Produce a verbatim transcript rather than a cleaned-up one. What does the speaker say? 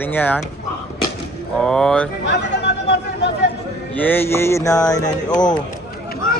अयान और ये ये ये नहीं नहीं ओ।